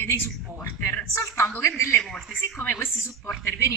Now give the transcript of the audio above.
dei supporter, soltanto che delle volte, siccome questi supporter venivano